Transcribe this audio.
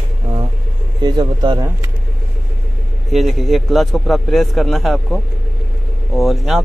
ये जो बता रहे हैं, ये देखिए, ये क्लच को पूरा प्रेस करना है आपको। और यहाँ।